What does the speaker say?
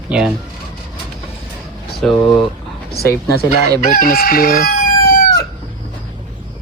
Yan. So, safe na sila. Everything is clear.